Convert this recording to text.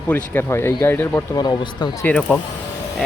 পরিষ্কার হয়। এই গাড়িটার বর্তমান অবস্থা হচ্ছে এরকম।